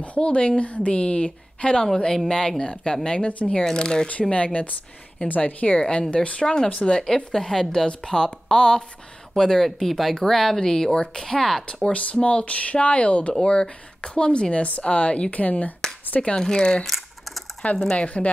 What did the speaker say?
Holding the head on with a magnet. I've got magnets in here, and then there are two magnets inside here, and they're strong enough so that if the head does pop off, whether it be by gravity or cat or small child or clumsiness, you can stick on here, have the magnets come down.